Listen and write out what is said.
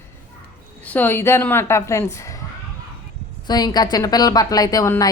So ఇదనమాట friends. So ఇంకా చిన్నపిల్లల బట్టలు అయితే ఉన్నాయి.